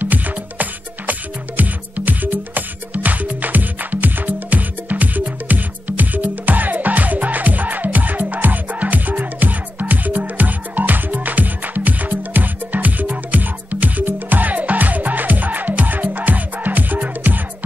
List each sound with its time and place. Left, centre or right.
0.0 s music: right